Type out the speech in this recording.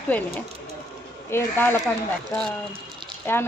Air ದಾಲ ಪಂಡತ್ತ ಯಾನ್.